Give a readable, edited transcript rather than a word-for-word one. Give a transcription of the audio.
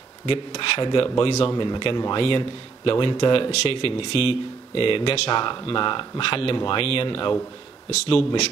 جبت حاجة بايظة من مكان معين، لو انت شايف ان في جشع مع محل معين أو أسلوب مش.